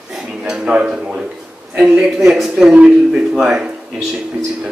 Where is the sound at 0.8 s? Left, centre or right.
Centre.